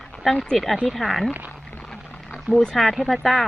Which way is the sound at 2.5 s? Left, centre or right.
Centre.